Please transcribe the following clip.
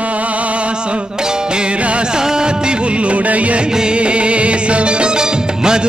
வாசம் ஏ ராசாத்தி உன்னுடைய நேசம். மது.